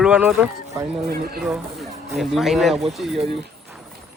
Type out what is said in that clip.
બોલવાનું હતું. ફાઇનલી મિત્રો, હું ભીમરાણા પહોંચી ગયો છું.